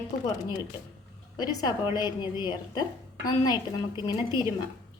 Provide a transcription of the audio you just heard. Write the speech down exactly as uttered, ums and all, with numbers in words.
ഉപ്പ് കുറഞ്ഞ് കിട്ടും. ഒരു സബോള അരിഞ്ഞത് ചേർത്ത് നന്നായിട്ട് നമുക്കിങ്ങനെ തിരുമാം.